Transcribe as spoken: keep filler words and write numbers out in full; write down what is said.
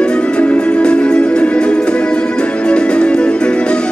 (no speech)